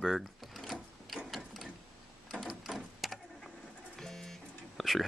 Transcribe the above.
Not sure.